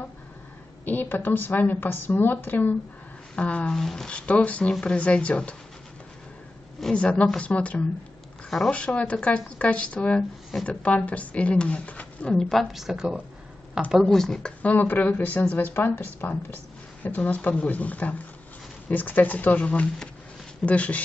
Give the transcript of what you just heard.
И потом с вами посмотрим, что с ним произойдет. И заодно посмотрим, хорошего это качество этот памперс или нет. Ну, не памперс, как его, а подгузник. Но мы привыкли все называть памперс, памперс. Это у нас подгузник, да. Здесь, кстати, тоже вон дышащий.